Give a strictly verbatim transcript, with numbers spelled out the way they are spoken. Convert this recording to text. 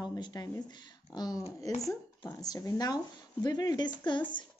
How much time is uh, is passed away. Now we will discuss.